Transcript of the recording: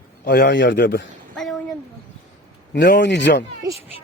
Ayağın yerde be. Ben oynamıyorum. Ne oynayacaksın? Hiçbir şey.